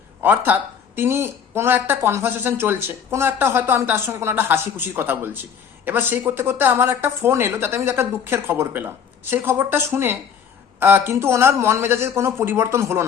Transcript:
অর্থাৎ তিনি কোনো একটা কনভারসেশন চলছে, কোনো একটা হয়তো আমি তার সঙ্গে কোনো একটা হাসি খুশির কথা বলছি, এবার সেই করতে করতে আমার একটা ফোন এলো যাতে আমি একটা দুঃখের খবর পেলাম। সেই খবরটা শুনে কিন্তু ওনার মন মেজাজের কোনো পরিবর্তন হলো না।